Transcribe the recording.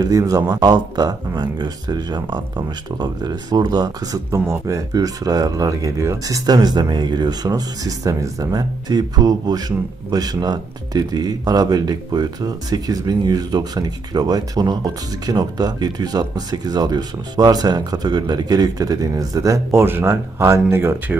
Girdiğim zaman altta hemen göstereceğim, atlamış da olabiliriz. Burada kısıtlı mod ve bir sürü ayarlar geliyor. Sistem izlemeye giriyorsunuz. Sistem izleme. CPU başına dediği ara bellek boyutu 8192 KB. Bunu 32.768'e alıyorsunuz. Varsayılan kategorileri geri yükle dediğinizde de orijinal haline